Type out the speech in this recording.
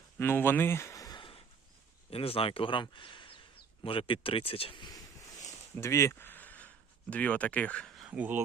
Ну, вони, я не знаю, кілограм, може, під 30. Дві отаких углових.